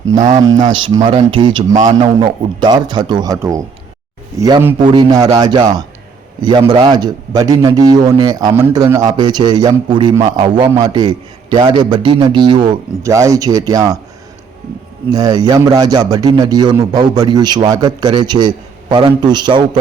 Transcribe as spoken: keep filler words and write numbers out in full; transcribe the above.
નામના સ્મરણથી જ માનવનો ઉદ્ધાર થતો હતો. યમપુરીના રાજા યમરાજ બધી નદીઓને આમંત્રણ આપે છે યમપુરીમાં આવવા માટે. ત્યારે બધી નદીઓ જાય છે ત્યાં ને યમરાજા બધી નદીઓનું ભાવભર્યું સ્વાગત કરે છે, પરંતુ સૌ.